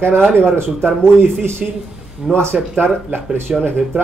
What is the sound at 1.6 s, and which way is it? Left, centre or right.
Speech, centre.